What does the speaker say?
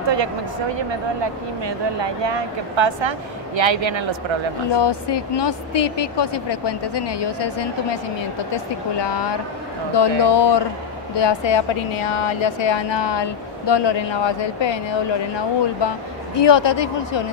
Ya como que dice, oye, me duele aquí, me duele allá, ¿qué pasa? Y ahí vienen los problemas. Los signos típicos y frecuentes en ellos es entumecimiento testicular, dolor, ya sea perineal, ya sea anal, dolor en la base del pene, dolor en la vulva y otras disfunciones.